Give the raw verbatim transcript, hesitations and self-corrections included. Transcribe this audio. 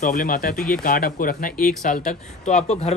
Problem आता है तो ये कार्ड आपको रखना है एक साल तक, तो आपको घर।